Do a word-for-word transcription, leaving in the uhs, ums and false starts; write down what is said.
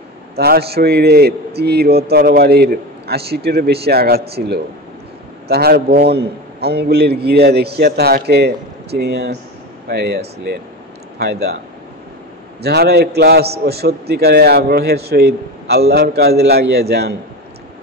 তাহার শরীরে তীর ও তরবারির আশিটিরও বেশি আঘাত ছিল। তাহার বোন অঙ্গুলির গিরা দেখিয়া তাহাকে চিনিয়া পারিয়াছিলেন। ফায়দা: যাহারা ইখলাস ও সত্যিকারের আগ্রহের সহিত আল্লাহর কাজে লাগিয়া যান।